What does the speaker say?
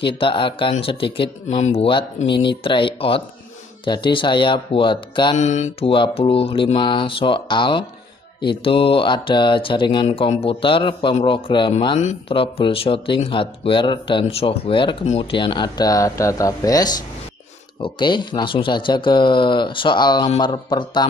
Kita akan sedikit membuat mini tryout. Jadi saya buatkan 25 soal. Itu ada jaringan komputer, pemrograman, troubleshooting hardware dan software, kemudian ada database. Oke, langsung saja ke soal nomor pertama.